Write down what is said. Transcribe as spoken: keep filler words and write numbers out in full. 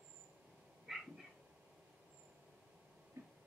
(no speech)